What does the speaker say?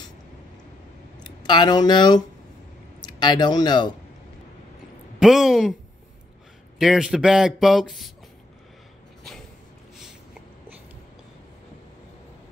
I don't know. I don't know. Boom. There's the bag, folks.